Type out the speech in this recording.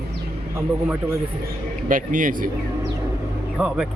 আমরা ঘুমাই টুমাই গেছি। বাইক নিয়ে এসে? হ্যাঁ, বাইক।